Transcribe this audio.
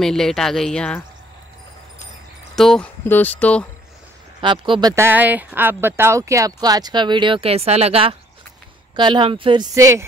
मैं लेट आ गई यहाँ। तो दोस्तों आपको बताए, आप बताओ कि आपको आज का वीडियो कैसा लगा। कल हम फिर से।